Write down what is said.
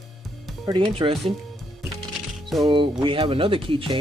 Pretty interesting. So we have another keychain.